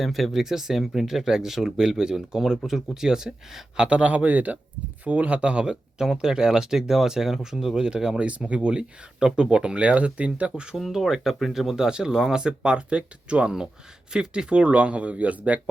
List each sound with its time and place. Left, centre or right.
0.0 s speech: centre; by 10.5 s right
10.5 s speech: centre
10.9 s speech: centre; by 15.7 s right